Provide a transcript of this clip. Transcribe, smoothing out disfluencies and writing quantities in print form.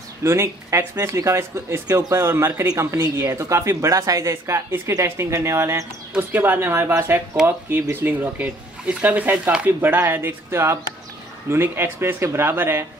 लूनिक express लिखा हुआ है इसके ऊपर और मरकरी कंपनी की है, तो काफ़ी बड़ा साइज़ है इसका। इसकी टेस्टिंग करने वाले हैं। उसके बाद में हमारे पास है कॉक की विस्लिंग रॉकेट। इसका भी साइज़ काफ़ी बड़ा है, देख सकते हो आप, लूनिक एक्सप्रेस के बराबर है।